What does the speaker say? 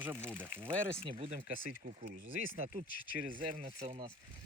Вже буде. У вересні будемо косити кукурузу. Звісно, тут через зерниця у нас.